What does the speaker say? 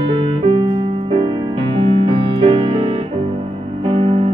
(no speech)